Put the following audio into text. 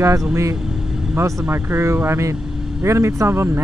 Guys will meet most of my crew. I mean, you're gonna meet some of them.